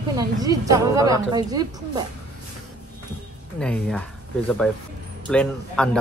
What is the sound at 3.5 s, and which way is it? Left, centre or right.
Speech, centre.